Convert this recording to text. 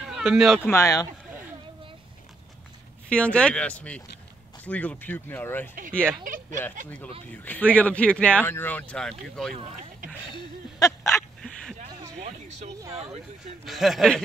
The milk mile. Feeling good? Dave asked me, it's legal to puke now, right? Yeah. Yeah, it's legal to puke. It's legal to puke now. You're on your own time. Puke all you want. He's walking so far. Wait till he turns left.